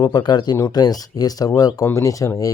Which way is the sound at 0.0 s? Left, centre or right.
Left.